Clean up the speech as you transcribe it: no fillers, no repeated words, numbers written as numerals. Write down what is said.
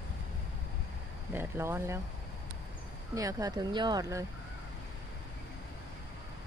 แดดร้อนแล้ว เนี่ยค่ะถึงยอดเลย